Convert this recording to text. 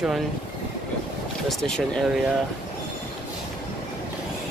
The station area.